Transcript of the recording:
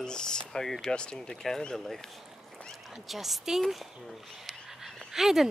How you're adjusting to Canada life? Adjusting? I don't